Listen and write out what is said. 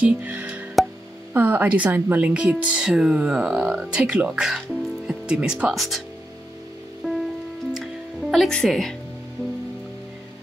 I designed Malinki to take a look at Dimi's past. Alexei.